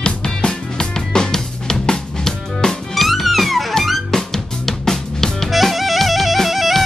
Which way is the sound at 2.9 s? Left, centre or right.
Centre.